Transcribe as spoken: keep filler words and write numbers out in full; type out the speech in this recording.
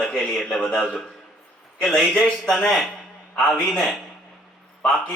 લખેલી એટલે વધાવજો કે લઈ જઈશ તને આવીને પાકી.